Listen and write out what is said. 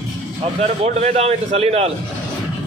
اب سر بلٹ ویہندا ویں تسلی نال۔